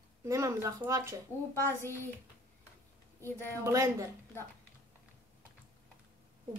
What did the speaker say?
Nemam za hlače. U, pazi. Ide ovo. Blender. Da. U.